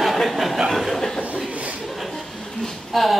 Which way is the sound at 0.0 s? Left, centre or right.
Centre.